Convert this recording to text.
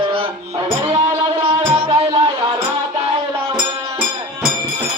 गैया लागला राखायला या राखायला.